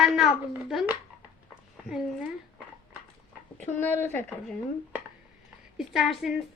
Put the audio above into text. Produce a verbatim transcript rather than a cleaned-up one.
Sen ne yaptın? Eline. Şunları takacağım. İsterseniz.